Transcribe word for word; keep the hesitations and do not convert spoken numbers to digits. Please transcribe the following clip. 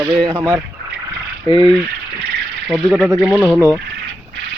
তবে আমার এই অভিজ্ঞতা থেকে মনে হলো।